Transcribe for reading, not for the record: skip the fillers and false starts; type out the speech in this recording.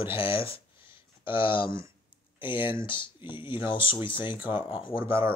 Have. And, you know, so we think, what about our